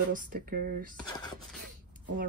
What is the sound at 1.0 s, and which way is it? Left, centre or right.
Speech, centre.